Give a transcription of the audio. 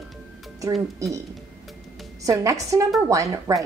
through E. So next to number 1, write